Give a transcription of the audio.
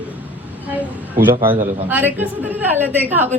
पूजा, काय झालं सांग. अरे, कसं तरी झालं ते घाबर.